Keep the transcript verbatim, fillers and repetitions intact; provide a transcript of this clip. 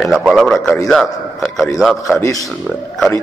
En la palabra caridad, caridad, charis, caritas.